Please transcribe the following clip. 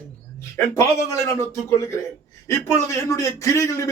என் பாவங்களை நான் ஒத்துக்கொள்கிறேன். இப்பொழுது என்னுடைய கிரியைகள்.